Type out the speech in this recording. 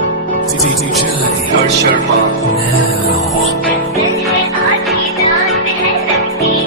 DJ Sharma. Now.